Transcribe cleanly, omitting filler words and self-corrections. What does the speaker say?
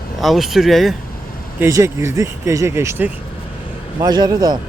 Avusturya'yı gece girdik, gece geçtik. Macar'ı da.